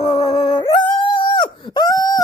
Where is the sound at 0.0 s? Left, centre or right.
Left.